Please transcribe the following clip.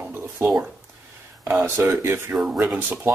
Onto the floor. So if your ribbon supply